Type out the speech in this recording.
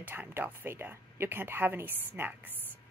Time, Darth Vader. You can't have any snacks.